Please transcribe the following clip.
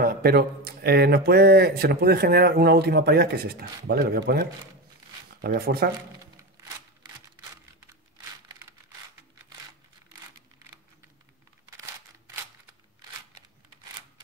Pero se nos puede generar una última paridad que es esta, ¿vale? La voy a poner, la voy a forzar.